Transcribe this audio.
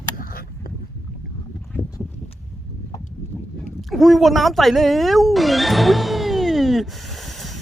อุ้ยวนน้ำใส่เร็วอุ้ย